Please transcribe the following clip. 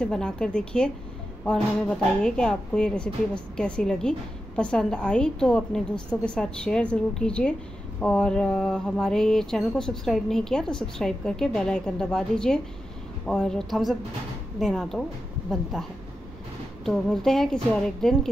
बनाकर देखिए और हमें बताइए कि आपको ये रेसिपी कैसी लगी। पसंद आई तो अपने दोस्तों के साथ शेयर ज़रूर कीजिए और हमारे चैनल को सब्सक्राइब नहीं किया तो सब्सक्राइब करके बेल आइकन दबा दीजिए और थम्स अप देना तो बनता है। तो मिलते हैं किसी और एक दिन।